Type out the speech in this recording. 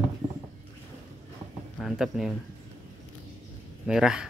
Mantap nih Om. Merah.